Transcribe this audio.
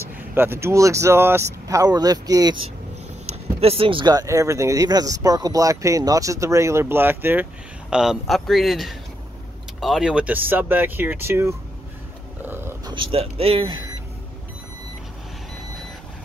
Got the dual exhaust, power lift gate. This thing's got everything. It even has a sparkle black paint, not just the regular black there. Upgraded audio with the sub back here too. Push that there.